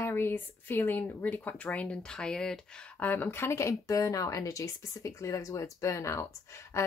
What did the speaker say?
Aries feeling really quite drained and tired. I'm kind of getting burnout energy, specifically those words, burnout.